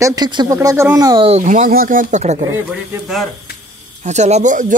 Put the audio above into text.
Tape ठीक से पकड़ा करो ना, घुमा घुमा के मत पकड़ा करो। बड़ी टेप धर। हाँ चल, अब जो।